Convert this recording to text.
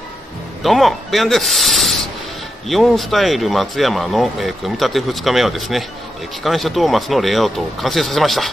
どうも、ベアンです。イオンスタイル松山の、組み立て2日目はですね、機関車トーマスのレイアウトを完成させました。